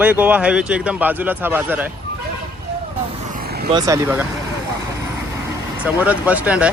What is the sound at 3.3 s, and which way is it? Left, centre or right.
Vehicle, right.